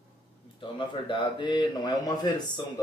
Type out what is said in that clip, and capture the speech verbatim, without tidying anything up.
Então, na verdade, não é uma versão da